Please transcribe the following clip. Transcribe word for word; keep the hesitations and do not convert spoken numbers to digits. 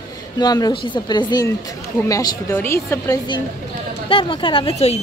Nu am reușit să prezint cum mi-aș fi dorit să prezint, dar măcar aveți o idee.